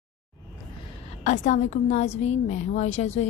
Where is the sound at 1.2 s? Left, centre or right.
Left.